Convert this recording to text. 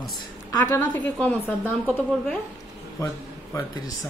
8 আনা থেকে কম আছে। আর দাম কত পড়বে? 35।